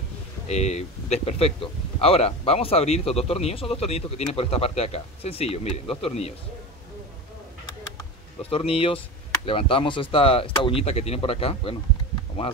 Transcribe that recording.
Desperfecto. Ahora, vamos a abrir estos dos tornillos. Son dos tornillitos que tiene por esta parte de acá. Sencillo, miren, dos tornillos. Dos tornillos. Levantamos esta uñita que tiene por acá. Bueno, vamos a